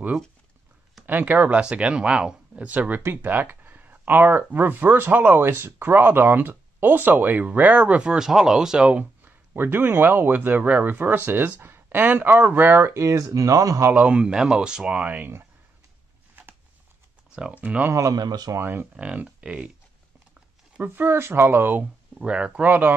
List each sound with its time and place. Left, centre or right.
1.0 s speech: right
3.0 s speech: right
8.0 s speech: centre
9.2 s speech: right
12.9 s speech: right
13.9 s speech: centre
17.4 s speech: right
17.9 s speech: right
18.2 s speech: right
18.6 s speech: right
18.9 s speech: centre
20.7 s speech: right
22.2 s speech: centre